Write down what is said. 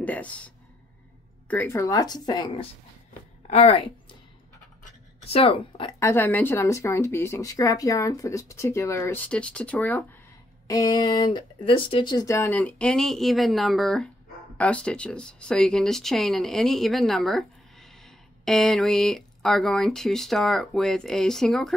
This. Great for lots of things. All right. So, as I mentioned, I'm just going to be using scrap yarn for this particular stitch tutorial. And this stitch is done in any even number of stitches. So you can just chain in any even number. And we are going to start with a single